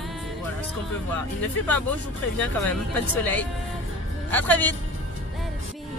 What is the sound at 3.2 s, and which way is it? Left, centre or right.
Speech, centre.